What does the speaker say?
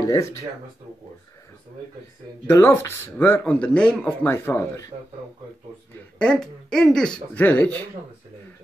Left, the lofts were on the name of my father. And in this village,